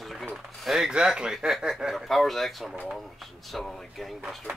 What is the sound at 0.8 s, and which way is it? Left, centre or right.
Speech, centre.